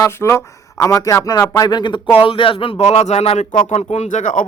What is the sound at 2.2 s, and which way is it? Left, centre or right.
Speech, left.